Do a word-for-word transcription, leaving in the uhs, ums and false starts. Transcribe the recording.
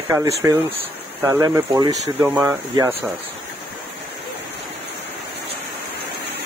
Μιχάλης Films, τα λέμε πολύ σύντομα. Γεια σας.